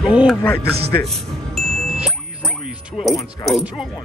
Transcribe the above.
All right, this is it. Jeez Louise, two at once, guys. Two at once.